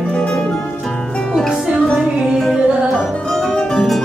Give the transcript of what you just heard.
O que sentia.